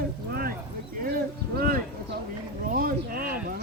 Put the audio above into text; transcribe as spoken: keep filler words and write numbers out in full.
ไม่ ไม่เก๋ ไม่ สองหวีหนึ่งร้อย